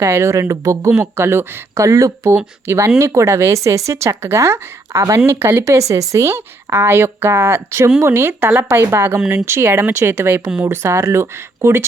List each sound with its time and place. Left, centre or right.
0.0 s speech: right